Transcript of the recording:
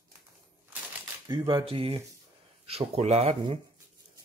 Über die Schokoladen.